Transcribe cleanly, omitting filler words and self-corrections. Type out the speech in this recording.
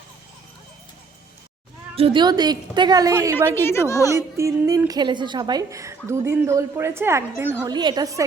যদিও দেখতে গেলে এবার কিন্তু হোলি 3 দিন খেলেছে সবাই, দুদিন দোল পড়েছে, একদিন হোলি, এটা।